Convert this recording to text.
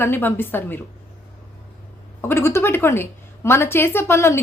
అన్ని పంపిస్తారు మీరు. ఒకటి గుర్తుపెట్టుకోండి, మన చేసే పనిలో.